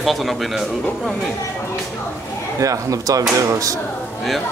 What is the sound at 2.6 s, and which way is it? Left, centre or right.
Speech, right.